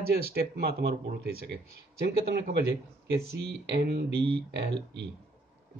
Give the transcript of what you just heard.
જ સ્ટેપમાં તમારું પૂરું થઈ શકે. જેમ કે તમને ખબર છે કે CNDLE.